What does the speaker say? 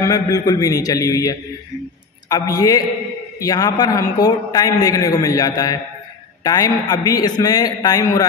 में बिल्कुल भी नहीं चली हुई है। अब ये यहाँ पर हमको टाइम देखने को मिल जाता है। टाइम अभी इसमें टाइम हो रहा।